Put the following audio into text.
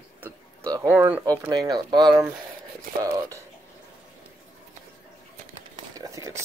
The horn opening on the bottom is about, I think it's